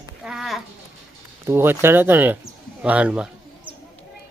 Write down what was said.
હા. તું હોત ચડ્યો હતો ને વાહનમાં.